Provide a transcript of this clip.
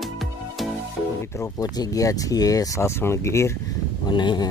મિત્રો, પહોંચી ગયા છીએ સાસણ ગીર અને.